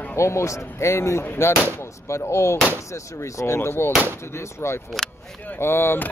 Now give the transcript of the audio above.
Almost any, not almost, but all accessories in the world to this rifle.